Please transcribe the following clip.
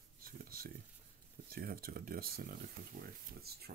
So you can see that you have to adjust in a different way. Let's try.